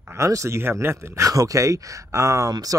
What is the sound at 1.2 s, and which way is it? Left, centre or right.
Speech, right.